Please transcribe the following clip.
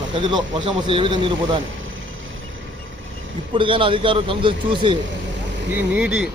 కదిరిలో వర్షం వస్తే ఏ విధంగా నీరు పోతాయని. ఇప్పటికైనా అధికారులు కళ్ళు చూసి ఈ నీటి.